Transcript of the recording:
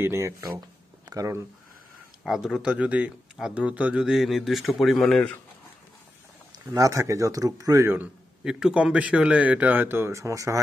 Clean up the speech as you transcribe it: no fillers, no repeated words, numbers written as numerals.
নেই একটাও, কারণ আর্দ্রতা যদি নির্দিষ্ট পরিমাণের না থাকে যতটুকু প্রয়োজন, একটু কম বেশি হলে এটা হয়তো সমস্যা হয়।